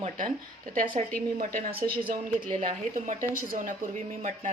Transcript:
मटण. तर त्यासाठी मी मटण असं शिजवून घेतलेलं आहे. तर मटण शिजवण्यापूर्वी मी मटणाला